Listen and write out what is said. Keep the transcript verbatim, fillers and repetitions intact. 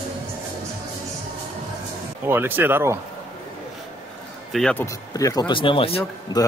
О, Алексей, здорово. Ты я тут приехал поснимать. Да.